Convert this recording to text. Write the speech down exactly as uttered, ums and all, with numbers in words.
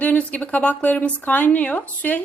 Gördüğünüz gibi kabaklarımız kaynıyor. Suya